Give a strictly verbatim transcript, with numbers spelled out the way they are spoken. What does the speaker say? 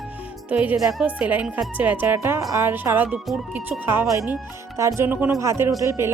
তো এই যে দেখো, সেলাইন খাচ্ছে বেচারাটা। আর সারা দুপুর কিছু খাওয়া হয়নি, তার জন্য কোনো ভাতের হোটেল পেলাম।